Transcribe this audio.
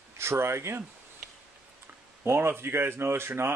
Try again. Well, I don't know if you guys noticed or not,